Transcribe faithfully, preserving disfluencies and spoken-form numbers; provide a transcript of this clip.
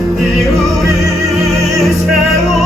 이루리. 새로.